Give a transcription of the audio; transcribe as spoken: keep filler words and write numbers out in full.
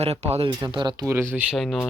Перепади температури, звичайно.